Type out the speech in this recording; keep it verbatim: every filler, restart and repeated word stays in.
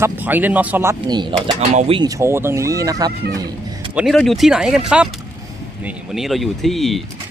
ครับไทแรนโนซอรัสนี่เราจะเอามาวิ่งโชว์ตรงนี้นะครับนี่วันนี้เราอยู่ที่ไหนกันครับ นี่วันนี้เราอยู่ที่